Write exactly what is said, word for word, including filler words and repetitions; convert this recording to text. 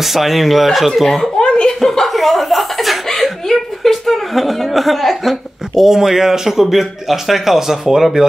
Sa njim gledaš to. On nije normalan, da. Nije puštao na miru sve. Oh my God, a što je bio, a šta je kao za fora bila?